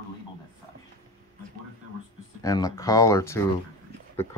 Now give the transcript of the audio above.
And the collar too. The